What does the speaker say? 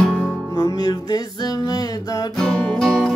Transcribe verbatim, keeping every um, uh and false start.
Më mirë vdese me dalu.